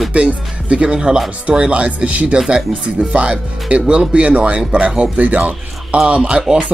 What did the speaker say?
Things. They're giving her a lot of storylines, and she does that in season 5. It will be annoying, but I hope they don't. I also